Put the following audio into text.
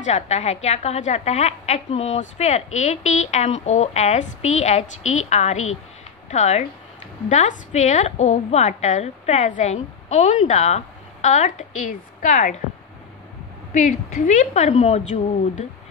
जाता है। क्या कहा जाता है? Atmosphere, ATMOSPHERE। Third, the sphere of water present on the earth is called. पृथ्वी पर मौजूद।